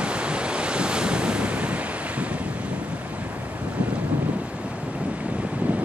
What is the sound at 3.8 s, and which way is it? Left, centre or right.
Boat, right.